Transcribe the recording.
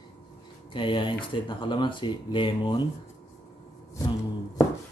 Kaya instead na kalamansi, lemon ang.